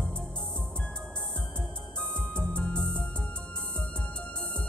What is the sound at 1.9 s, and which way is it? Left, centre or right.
Music, centre.